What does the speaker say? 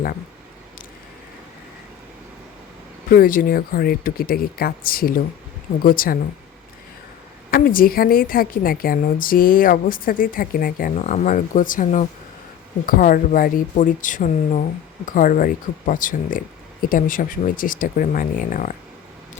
প্রয়োজনীয় ঘরের টুকিটাকি কাজ ছিল গোছানো। আমি যেখানেই থাকি না কেন, যে অবস্থাতেই থাকি না কেন, আমার গোছানো ঘর বাড়ি, পরিচ্ছন্ন ঘর বাড়ি খুব পছন্দের। এটা আমি সবসময় চেষ্টা করে মানিয়ে নেওয়ার।